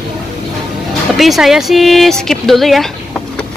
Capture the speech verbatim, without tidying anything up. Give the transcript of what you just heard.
Tapi saya sih skip dulu ya.